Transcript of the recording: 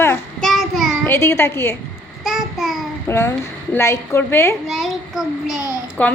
Tata. এদিকে তাকিয়ে। Tata. Like করবে। লাইক করবে।